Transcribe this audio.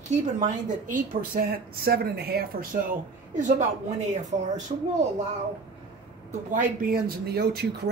Keep in mind that 8%, 7.5 or so, is about 1 AFR, so we'll allow the widebands and the O2